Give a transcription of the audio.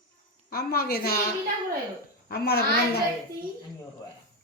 அம்மாக்கு தான். விலை குறைவு. அம்மா. 1500 ரூபாய்.